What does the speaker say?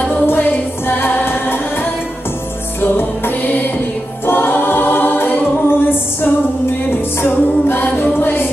The wayside, so many falling. Oh, so many, so many. By the